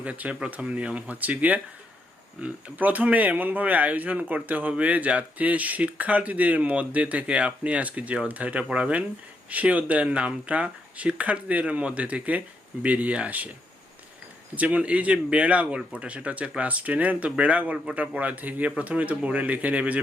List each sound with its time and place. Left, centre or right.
0.0 s speech: right
14.5 s speech: right